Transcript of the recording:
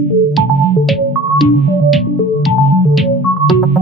(no speech)